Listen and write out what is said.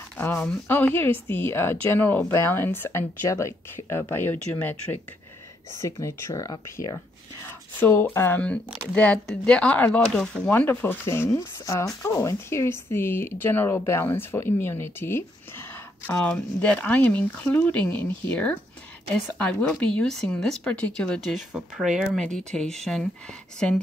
Oh, here is the General Balance Angelic Biogeometric signature up here. So that there are a lot of wonderful things. Oh, and here is the General Balance for Immunity that I am including in here, as I will be using this particular dish for prayer, meditation, sending.